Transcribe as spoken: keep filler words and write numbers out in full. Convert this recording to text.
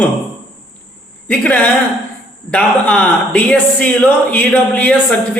ఇక్కడ డబ్ డిఎస్సిలో EWS certificate.